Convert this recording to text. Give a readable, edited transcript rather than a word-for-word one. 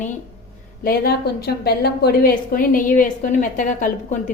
లేదా కొంచెం బెల్లం పొడి వేసుకొని నెయ్యి వేసుకొని మెత్తగా కలుపుకొని.